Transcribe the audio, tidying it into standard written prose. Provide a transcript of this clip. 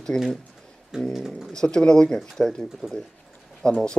次に率直なご意見を聞きたいということで、